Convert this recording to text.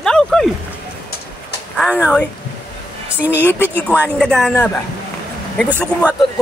Na okay. Anga oy. Siniipit gyud ko aning dagana ba. Kay gusto ko mo.